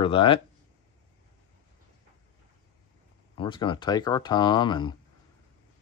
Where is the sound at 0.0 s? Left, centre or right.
Centre.